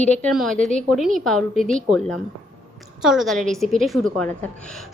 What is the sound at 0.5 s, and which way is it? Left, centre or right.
Speech, right.